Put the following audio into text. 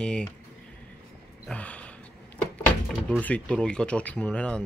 좀 놀 수 있도록 이것저것 주문을 해놨는데.